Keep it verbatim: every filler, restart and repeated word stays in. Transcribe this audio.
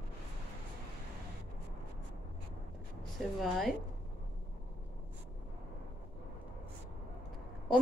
Você vai.